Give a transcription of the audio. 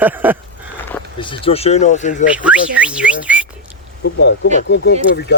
Es sieht so schön aus, wenn sie da drüber springen, ja. Guck mal, guck mal, guck, guck, guck, wie geil.